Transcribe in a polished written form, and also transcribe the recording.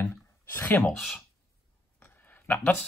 Schimmels. Nou, dat is